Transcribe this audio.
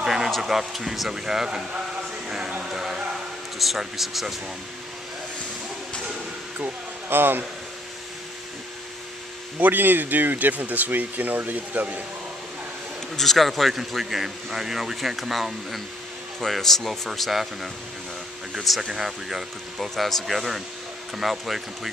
Advantage of the opportunities that we have and just try to be successful on them. Cool. What do you need to do different this week in order to get the W? We just got to play a complete game. We can't come out and play a slow first half and a good second half. We got to put both halves together and come out, play a complete